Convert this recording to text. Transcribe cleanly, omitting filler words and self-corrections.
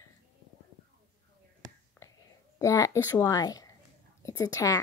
That is why it's a tag.